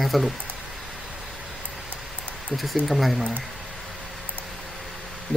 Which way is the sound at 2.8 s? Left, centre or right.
Centre.